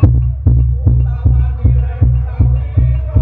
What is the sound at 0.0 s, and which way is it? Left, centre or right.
Music, centre.